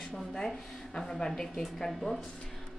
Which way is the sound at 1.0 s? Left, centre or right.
Centre.